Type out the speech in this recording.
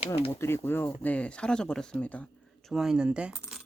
못 드리고요. 네, 사라져 버렸습니다. 좋아했는데.